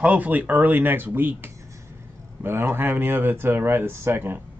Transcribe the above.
Hopefully early next week. But I don't have any of it right this second.